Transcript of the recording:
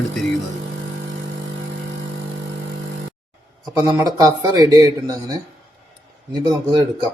എടുത്തിരിക്കുന്നത്. അപ്പം നമ്മുടെ കഫ റെഡി ആയിട്ടുണ്ട്. അങ്ങനെ ഇനിയിപ്പോൾ നമുക്കത് എടുക്കാം.